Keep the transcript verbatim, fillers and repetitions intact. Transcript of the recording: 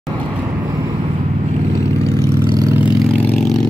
(no speech)